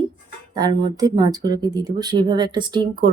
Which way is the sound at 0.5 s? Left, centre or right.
Centre.